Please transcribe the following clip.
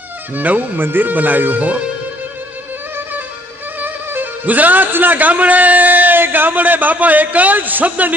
નવું મંદિર બનાવ્યું હો. ગુજરાતના ગામડે ગામડે બાપા એક જ શબ્દ.